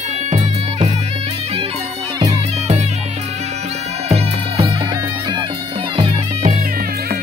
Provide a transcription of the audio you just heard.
(no speech)